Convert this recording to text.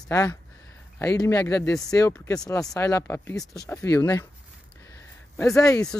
Tá? Aí ele me agradeceu, porque se ela sai lá pra pista, já viu, né? Mas é isso.